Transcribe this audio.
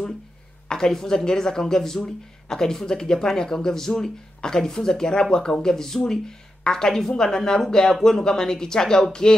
Akajifunza Kiingereza akaongea vizuri, akajifunza Kijapani akaongea vizuri, akajifunza Kiarabu akaongea vizuri, akajifunza na lugha ya kwenu kama ni Kichaga au Kihehe.